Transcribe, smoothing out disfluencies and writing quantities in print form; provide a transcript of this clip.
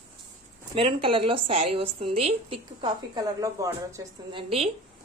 Maroon colour లో శారీ వస్తుంది. Thick coffee కలర్లో బార్డర్ వచ్చేస్తుందండి.